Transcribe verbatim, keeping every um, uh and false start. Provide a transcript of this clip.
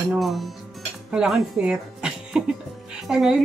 Ano, kailangan fit. Eh ngayon,